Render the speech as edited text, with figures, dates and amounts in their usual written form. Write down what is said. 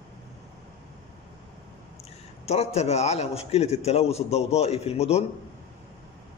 ترتب على مشكلة التلوث الضوضائي في المدن.